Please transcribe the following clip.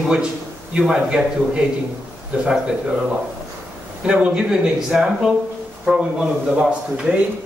In which you might get to hating the fact that you're alive. And I will give you an example, probably one of the last today.